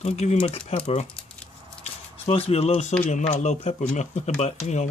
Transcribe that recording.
Don't give you much pepper. It's supposed to be a low sodium, not low pepper meal, but you know.